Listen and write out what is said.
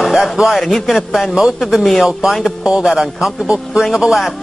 That's right, and he's going to spend most of the meal trying to pull that uncomfortable string of elastic.